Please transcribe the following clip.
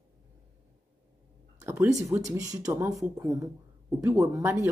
Apolisifoɔ tumi shoot amanfoɔ kun mu. Obi wɔ mma ne yɛ.